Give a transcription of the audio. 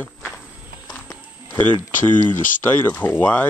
Headed to the state of Hawaii.